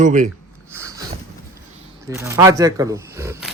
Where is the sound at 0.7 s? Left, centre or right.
Centre.